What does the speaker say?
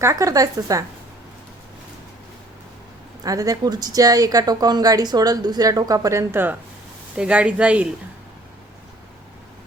का करतायस तसा? आता त्या खुर्चीच्या एका टोकाहून गाडी सोडल, दुसऱ्या टोकापर्यंत ते गाडी जाईल.